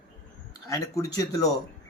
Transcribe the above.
ఆయన కుడి చేతిలో.